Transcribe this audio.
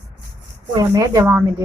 Boyamaya devam edelim.